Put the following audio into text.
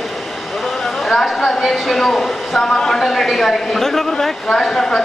రాష్ట్ర అధ్యక్షులు సామా కొండలరెడ్డి గారికి, రాష్ట్ర.